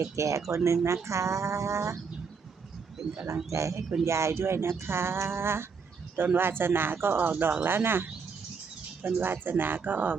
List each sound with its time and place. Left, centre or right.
0.2 s speech: right
0.5 s speech: right
3.5 s speech: right
4.0 s speech: right
9.2 s speech: right